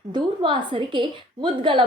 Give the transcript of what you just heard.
ದೂರ್ವಾಸರಿಗೆ Mudgala.